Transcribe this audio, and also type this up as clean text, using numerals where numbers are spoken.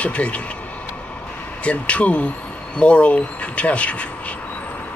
Participated in two moral catastrophes.